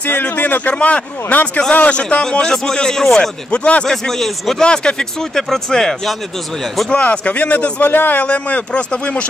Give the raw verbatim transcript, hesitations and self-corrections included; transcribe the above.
Цієї людини в карман. Нам сказали, що там може бути Без моєї зброя. згоди. Будь ласка, фік- Без моєї згоди. Будь ласка, фіксуйте процес. Я не дозволяю. Будь ласка, він не дозволяє, але ми просто вимушені.